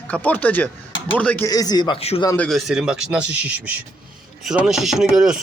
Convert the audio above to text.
Kaportacı buradaki eziği bak şuradan da göstereyim. Bak nasıl şişmiş. Şuranın şişini görüyorsun.